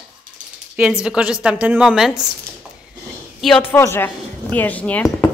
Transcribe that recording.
Więc wykorzystam ten moment i otworzę bieżnię.